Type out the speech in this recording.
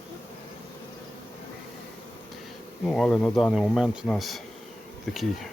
Ну, але на даний момент у нас такий.